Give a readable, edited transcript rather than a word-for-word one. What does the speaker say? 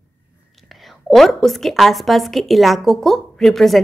और उसके आसपास के इलाकों को रिप्रेजेंट।